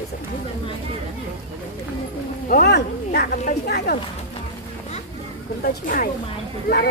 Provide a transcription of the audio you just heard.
អូនដាក់កំទៅឆ្ងាយកូនកុំទៅឆ្ងាយ។